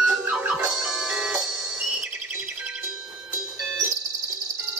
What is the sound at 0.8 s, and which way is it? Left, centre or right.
Music, centre.